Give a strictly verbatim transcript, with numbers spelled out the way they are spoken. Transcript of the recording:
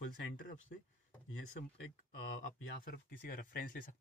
Centre आपसे ये सब एक आप या फिर किसी का रेफरेंस ले सकते।